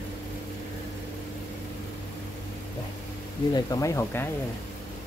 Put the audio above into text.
Đây, dưới đây có mấy hồ cá vậy nè.